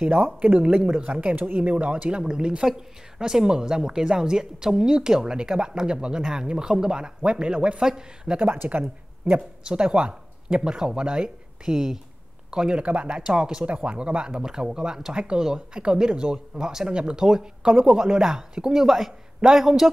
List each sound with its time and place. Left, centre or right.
0.2 s speech: right
1.3 s speech: right
8.5 s speech: right
9.7 s speech: right
12.8 s speech: right
13.2 s speech: centre
13.7 s speech: right; by 19.9 s centre